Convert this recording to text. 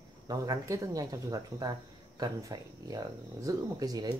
Nó gắn kết rất nhanh trong trường hợp chúng ta cần phải giữ một cái gì đấy.